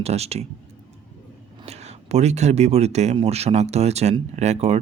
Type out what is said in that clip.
50টি। পরীক্ষার বিপরীতে মোট শনাক্ত হয়েছেন রেকর্ড।